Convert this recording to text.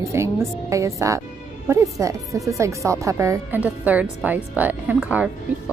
Things. Why is that? What is this? This is like salt, pepper, and a third spice, but hand carved. Beautiful.